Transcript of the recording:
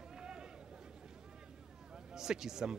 Sekisamba.